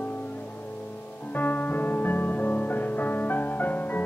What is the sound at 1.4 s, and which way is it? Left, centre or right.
Music, left.